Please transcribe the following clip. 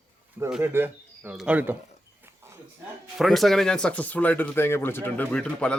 അവിടെ ഇട്ടോ. ഫ്രണ്ട്സ്, അങ്ങനെ ഞാൻ സക്സസ്ഫുൾ ആയിട്ടൊരു തേങ്ങ പൊളിച്ചിട്ടുണ്ട്. വീട്ടിൽ പല.